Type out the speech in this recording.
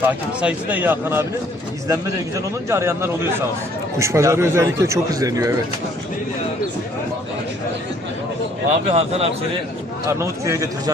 Takip sayısı da iyi Hakan abinin. İzlenme de güzel olunca arayanlar oluyor sağ olsun. Kuş pazarı özellikle çok izleniyor, evet. Abi Hakan abi seni Arnavutköy'e götüreceğim.